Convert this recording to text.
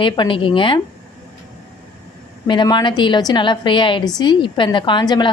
பண்ணிக்கிங்க. மிதமான தீயில வச்சு நல்லா ஃப்ரை ஆகிடுச்சு. இப்போ இந்த காஞ்ச மிளகாய்.